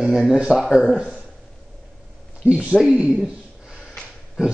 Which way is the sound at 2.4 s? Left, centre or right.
Right.